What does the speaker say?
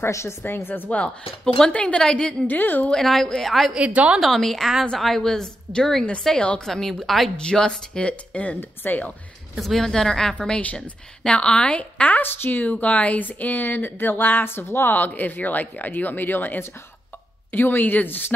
Precious things as well. But one thing that I didn't do, and it dawned on me as I was during the sale, because I mean, I just hit end sale, because we haven't done our affirmations. Now, I asked you guys in the last vlog, if you're like, do you want me to do on my Instagram? Do you want me to just